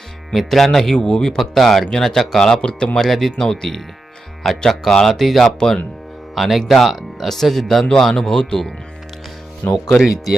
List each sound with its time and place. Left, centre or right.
0.3 s speech: centre
0.9 s speech: centre
1.4 s speech: centre
6.3 s speech: centre
8.1 s speech: centre
9.6 s speech: left